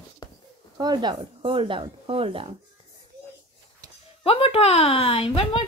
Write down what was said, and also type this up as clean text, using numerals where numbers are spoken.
Hold down, hold down, hold down. One more time, one more.